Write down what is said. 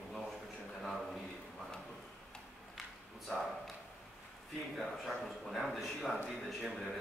19 centenarul Unirii cu Banatul, cu țara, fiindcă, așa cum spuneam, deși la 1 decembrie.